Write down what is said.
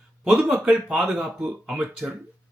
பொதுமக்கள் பாதுகாப்பு அமைச்சர்